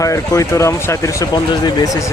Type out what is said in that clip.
ভাইয়ের কৈতরাম 3750 দিয়ে বেচেছে।